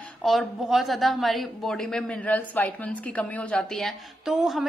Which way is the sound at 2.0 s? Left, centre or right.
Left.